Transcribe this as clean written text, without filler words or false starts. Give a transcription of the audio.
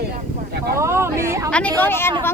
โอ้มีเอา อันนี้ของแอนของ